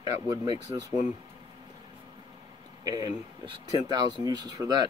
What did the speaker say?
Atwood makes this one, and there's 10,000 uses for that.